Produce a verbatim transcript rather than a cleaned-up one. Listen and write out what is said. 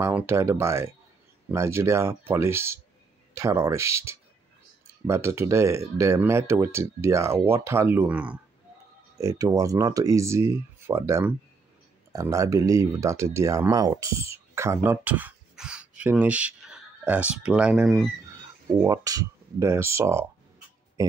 Mounted by Nigeria police terrorists. But today they met with their Waterloo. It was not easy for them, and I believe that their mouths cannot finish explaining what they saw.